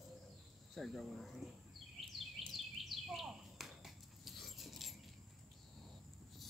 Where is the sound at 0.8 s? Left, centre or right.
Centre.